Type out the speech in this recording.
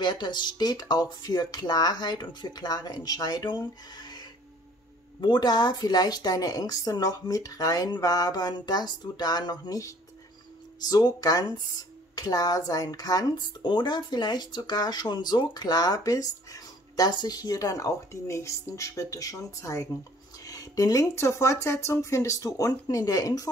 Es steht auch für Klarheit und für klare Entscheidungen, wo da vielleicht deine Ängste noch mit reinwabern, dass du da noch nicht so ganz klar sein kannst oder vielleicht sogar schon so klar bist, dass sich hier dann auch die nächsten Schritte schon zeigen. Den Link zur Fortsetzung findest du unten in der Info.